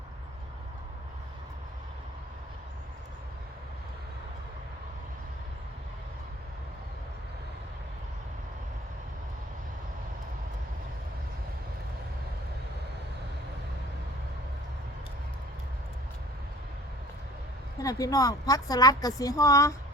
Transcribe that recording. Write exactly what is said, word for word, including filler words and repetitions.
นี่นะพี่น้องผักสลัดกับสีห่อ